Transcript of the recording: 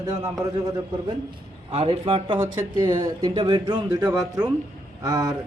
দেওয়া নাম্বারে যোগাযোগ করবেন। আর এই ফ্ল্যাটটা হচ্ছে 3টা বেডরুম, 2টা বাথরুম আর।